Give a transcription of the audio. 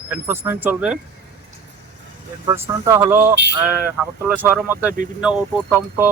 Enforcement চলবে। এনফোর্সমেন্টটা হলো আগরতলা শহরের মধ্যে বিভিন্ন অটো, টমটম।